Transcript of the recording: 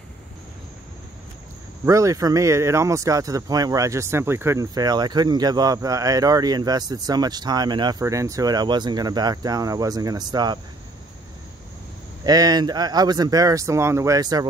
Really, for me, it almost got to the point where I just simply couldn't fail. I couldn't give up. I had already invested so much time and effort into it. I wasn't going to back down. I wasn't going to stop. And I was embarrassed along the way several